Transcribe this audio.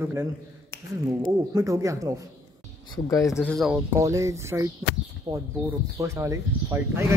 Then this is move. Oh, हो गया. So guys, this is our college right. बहुत bore personally. Hi.